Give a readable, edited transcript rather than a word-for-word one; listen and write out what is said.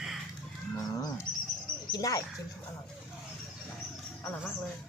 กินได้กินอร่อย อร่อยมากเลย